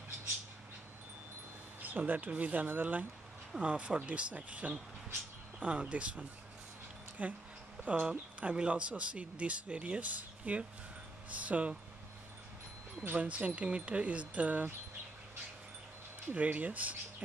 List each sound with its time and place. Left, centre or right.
1.8 s speech: right
13.2 s speech: right
16.3 s speech: right